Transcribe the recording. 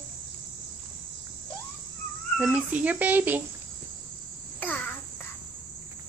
Let me see your baby.